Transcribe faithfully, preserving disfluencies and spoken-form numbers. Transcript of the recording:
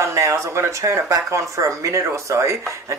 Now is I'm going to turn it back on for a minute or so and